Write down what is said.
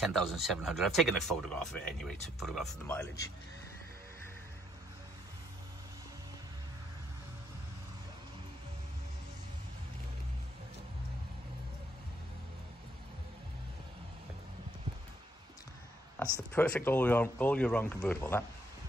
10,700. I've taken a photograph of it anyway, to photograph of the mileage. That's the perfect all year round convertible, that.